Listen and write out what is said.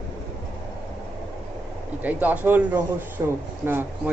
এটাই তো আসল রহস্য না।